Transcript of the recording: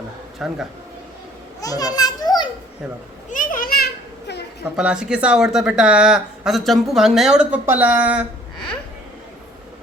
छान का बघा. हे बघा, पप्पाला अशी केस आवडतात बेटा, असं चंपू भांग नाही आवडत पप्पाला.